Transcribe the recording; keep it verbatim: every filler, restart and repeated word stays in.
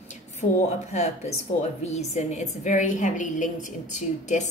for a purpose, for a reason. It's very heavily linked into destiny.